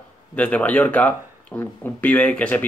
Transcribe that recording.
Desde Mallorca, un pibe que ese pibe.